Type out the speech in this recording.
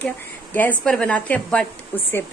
Gas पर बनाते हैं, बट उससे।